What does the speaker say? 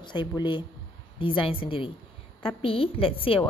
Saya boleh design sendiri. Tapi let's say awak